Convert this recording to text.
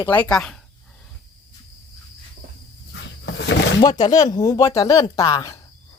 ขไรกะ บ่เจะเลื่อนหูบ่เจะเลื่อนตา